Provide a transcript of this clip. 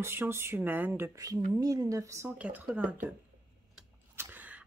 Sciences humaines depuis 1982.